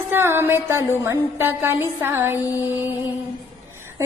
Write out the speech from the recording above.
సామెతలు మంట కలిసాయి.